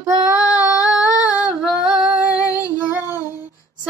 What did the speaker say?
Power, yeah.